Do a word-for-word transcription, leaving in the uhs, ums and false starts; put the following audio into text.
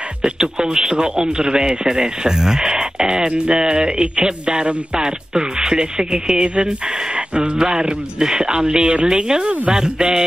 De toekomstige onderwijzeressen. Ja. En uh, ik heb daar een paar proeflessen gegeven waar, aan leerlingen, waarbij